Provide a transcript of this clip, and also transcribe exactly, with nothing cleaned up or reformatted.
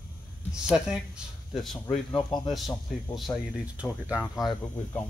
Settings, did some reading up on this. Some people say you need to torque it down higher, but we've gone